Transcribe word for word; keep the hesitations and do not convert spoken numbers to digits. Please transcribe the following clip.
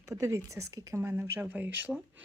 Подивіться, скільки в мене вже вийшло.